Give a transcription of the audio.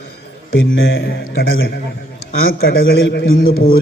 പിന്നെ കടകൾ, ആ കടകളിൽ നിന്ന് പോലും.